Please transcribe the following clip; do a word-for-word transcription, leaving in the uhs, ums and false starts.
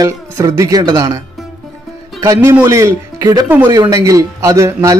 ശ്രദ്ധിക്കേണ്ടതാണ്. കന്നിമൂലയിൽ കിടപ്പുമുറിയുണ്ടെങ്കിൽ അത് നല്ല